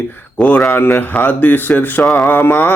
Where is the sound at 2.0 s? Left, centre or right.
Centre.